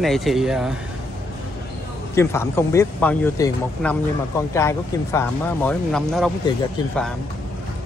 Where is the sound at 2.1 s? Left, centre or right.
Centre.